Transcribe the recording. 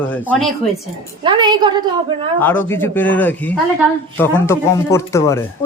অনেক হয়েছে। না না, এই কটা তো হবে না, আরো কিছু পেরে রাখি, তাহলে ডাল তখন তো কম পড়তে পারে।